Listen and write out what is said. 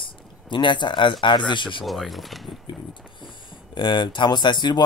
یعنی اصلا از ارزش شما اگه بخواید ببینید. تماس تصویری با.